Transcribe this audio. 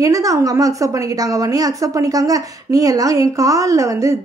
என்னதான் அவங்க அம்மா அக்செப்ட் பண்ணிக்கிட்டாங்க, உடனே அக்செப்ட் பண்ணிக்காங்க, நீ எல்லாம் என் காலில் வந்து